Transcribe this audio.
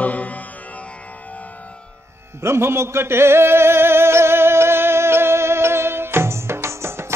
బ్రహ్మమొక్కటే.